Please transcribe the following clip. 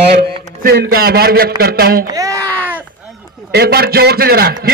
और से इनका आभार व्यक्त करता हूं। एक बार जोर से जरा।